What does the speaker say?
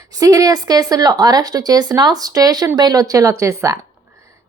Serious కేసుల్లో arrest చేసినా station bail వచ్చేలా చేశారు.